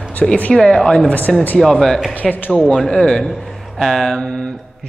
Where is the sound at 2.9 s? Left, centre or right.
Centre.